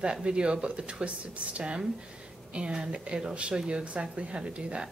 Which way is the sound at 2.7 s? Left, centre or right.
Centre.